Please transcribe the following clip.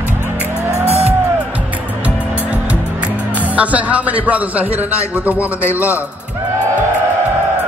I say, how many brothers are here tonight with the woman they love?